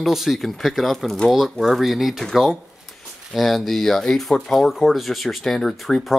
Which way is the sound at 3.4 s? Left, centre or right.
Centre.